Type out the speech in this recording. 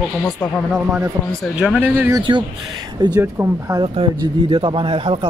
أخوكم مصطفى من ألمانيا، فرنسا، Germany، من اليوتيوب. اجيتكم بحلقة جديدة. طبعا هاي الحلقة.